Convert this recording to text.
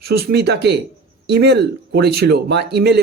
সুস্মিতাকে email করেছিল বা ইমেলে।